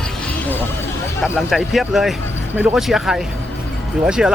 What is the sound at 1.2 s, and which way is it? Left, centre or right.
Speech, centre.